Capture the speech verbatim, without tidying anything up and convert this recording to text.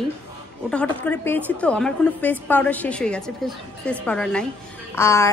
ওটা হঠাৎ করে পেয়েছি তো আমার কোনো ফেস পাউডার শেষ হয়ে গেছে, face face powder নাই। আর।